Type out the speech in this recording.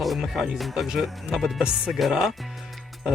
Cały mechanizm, także nawet bez Segera.